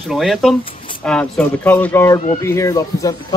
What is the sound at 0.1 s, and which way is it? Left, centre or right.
A man's voice, centre.